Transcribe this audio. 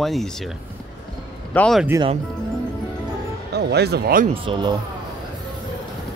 20s here. Dollar denom. Oh, why is the volume so low?